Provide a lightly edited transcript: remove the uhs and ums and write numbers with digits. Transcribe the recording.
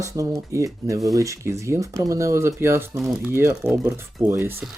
І невеличкий згин в променево-зап'ясному, є оберт в поясі.